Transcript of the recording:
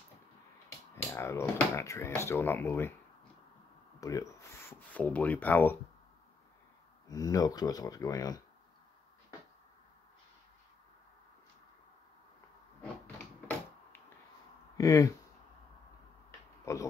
Yeah, I look at that train, it's still not moving. But it full bloody power. No clue as to what's going on. Yeah. I was